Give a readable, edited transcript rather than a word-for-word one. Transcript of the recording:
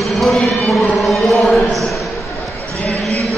Podium for your awards. Thank you.